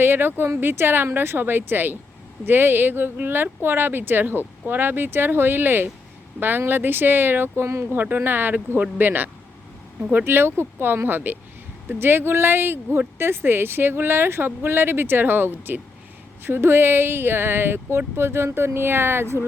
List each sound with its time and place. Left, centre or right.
0.0 s speech: right
7.9 s speech: right